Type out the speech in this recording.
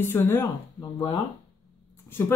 Conditionneur. Donc voilà. Je sais pas.